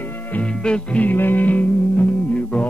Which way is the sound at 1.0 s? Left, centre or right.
Left.